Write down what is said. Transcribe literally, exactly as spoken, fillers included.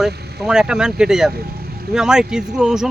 তোমার একটা ম্যান কেটে যাবে। তুমি আমার এই টিপসগুলো অনুসরণ।